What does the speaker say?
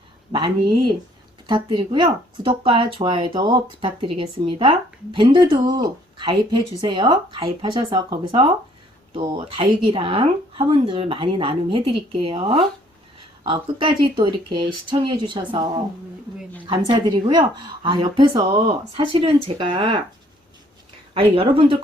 많이 부탁드리고요. 구독과 좋아요도 부탁드리겠습니다. 밴드도 가입해 주세요. 가입하셔서 거기서 또 다육이랑 화분들 많이 나눔 해 드릴게요. 끝까지 또 이렇게 시청해 주셔서 감사드리고요. 아, 옆에서 사실은 제가 아니 여러분들.